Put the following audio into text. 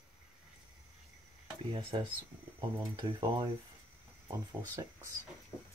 BSS 1125 146.